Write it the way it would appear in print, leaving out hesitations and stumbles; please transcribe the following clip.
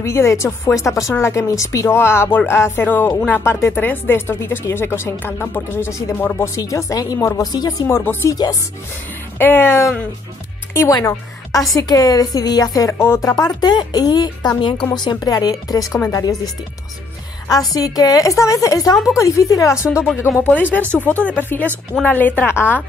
Vídeo. De hecho, fue esta persona la que me inspiró a hacer una parte 3 de estos vídeos que yo sé que os encantan porque sois así de morbosillos, ¿eh? Y morbosillas y morbosillas. Y bueno, así que decidí hacer otra parte y también, como siempre, haré tres comentarios distintos. Así que esta vez estaba un poco difícil el asunto porque, como podéis ver, su foto de perfil es una letra A.